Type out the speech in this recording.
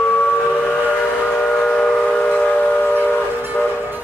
(no speech)